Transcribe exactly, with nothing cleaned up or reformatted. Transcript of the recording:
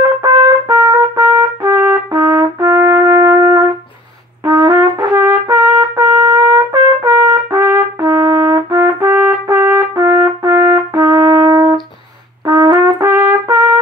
(no speech)